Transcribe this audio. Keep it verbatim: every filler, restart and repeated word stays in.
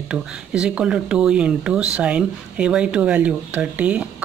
Two is equal to two into sine A by two value thirty.